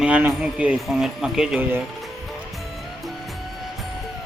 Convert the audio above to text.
આને શું કહેવાય, કોમેન્ટમાં કહેજો યાર.